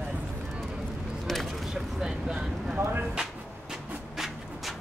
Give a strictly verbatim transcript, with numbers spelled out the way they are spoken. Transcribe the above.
Relationships then.